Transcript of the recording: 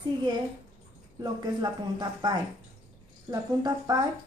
Sigue lo que es la punta pipe. La punta pipe.